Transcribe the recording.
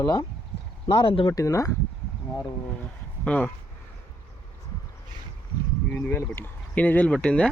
నార ఎంత పట్టిందినా? 6 8,000 పట్టింది. 8,000 పట్టిందా?